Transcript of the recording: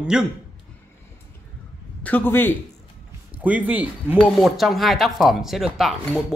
Nhưng thưa quý vị, quý vị mua một trong hai tác phẩm sẽ được tặng một bộ.